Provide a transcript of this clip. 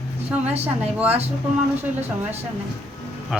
সমস্যা নাই, বয়স্ক মানুষ হইলে সমস্যা নাই।